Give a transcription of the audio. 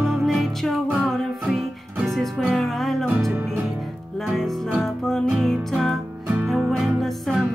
Of nature, wild and free, this is where I long to be. La Isla Bonita, and when the summer.